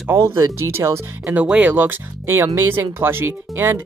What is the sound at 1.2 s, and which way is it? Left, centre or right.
Speech, right.